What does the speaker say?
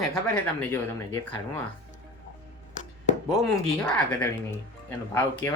ખબર છે તમને? જો તમને દેખાડું, હા, બહુ મોંઘી હો આ ગધેડીની, એનો ભાવ કેવાય.